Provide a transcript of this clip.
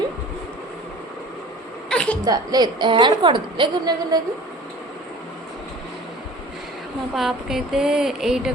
లేదు, ఏడకూడదు. లేదు లేదు లేదు. మా పాపకైతే 8.